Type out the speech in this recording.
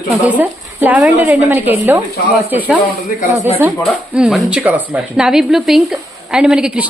Okay sir, lavender and మనకి yellow watch చేసాం. ఉంటుంది కలర్స్ మ్యాచింగ్ కూడా మంచి colours matching. Navy blue, pink and మనకి.